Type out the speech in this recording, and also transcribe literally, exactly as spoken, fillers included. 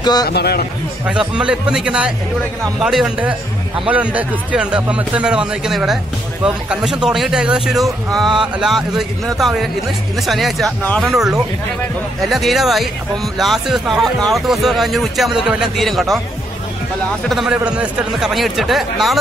അപ്പം നമ്മൾ ഇപ്പം നിൽക്കുന്ന എന്റെ കൂടെ നിൽക്കുന്ന അമ്പാടിയുണ്ട്, അമലുണ്ട്, ക്രിസ്റ്റിയുണ്ട്. അപ്പം ഇത്രയും പേര് വന്നിരിക്കുന്നത് ഇവിടെ. അപ്പം കൺവെൻഷൻ തുടങ്ങിയിട്ട് ഏകദേശം ഒരു ഇത് ഇന്നത്തെ ഇന്ന് ഇന്ന് ശനിയാഴ്ച നാളെ ഉള്ളൂ. അപ്പം എല്ലാം തീരാറായി. അപ്പം ലാസ്റ്റ് നാളത്തെ ദിവസം കഴിഞ്ഞ് ഉച്ചയാകുമ്പോഴത്തേക്കും എല്ലാം തീരും കേട്ടോ. അപ്പം ലാസ്റ്റായിട്ട് നമ്മുടെ ഇവിടെ നിന്ന് ജസ്റ്റ് ഒന്ന് കറങ്ങി അടിച്ചിട്ട് നാളെ.